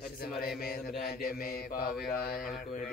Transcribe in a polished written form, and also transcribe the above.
പരിശുദ്ധ മറിയമേ, തമ്പുരാന്റെ അമ്മേ, പാപികളായ ഞങ്ങൾക്ക് വേണ്ടി.